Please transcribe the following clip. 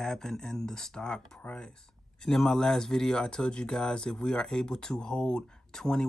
Happened in the stock price. And in my last video, I told you guys if we are able to hold 20.